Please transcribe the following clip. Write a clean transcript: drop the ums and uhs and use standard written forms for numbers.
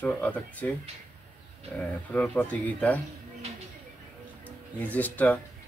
अध्यक्ष फुटबल प्रतियोगिता। ज्येष्ठ।